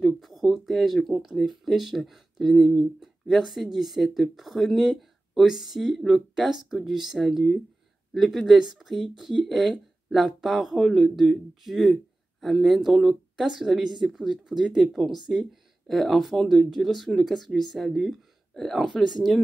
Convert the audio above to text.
Te protège contre les flèches de l'ennemi. Verset 17. Prenez aussi le casque du salut, l'épée de l'esprit qui est la parole de Dieu. Amen. Dans le casque du salut, ici, c'est pour protéger tes pensées, enfant de Dieu. Lorsque le casque du salut, enfin, le Seigneur